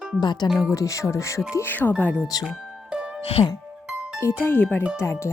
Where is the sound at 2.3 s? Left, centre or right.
Left.